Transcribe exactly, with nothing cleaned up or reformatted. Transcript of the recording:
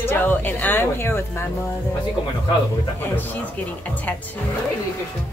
Joe, and I'm here with my mother. Así como enojado porque estás And she's getting a tattoo.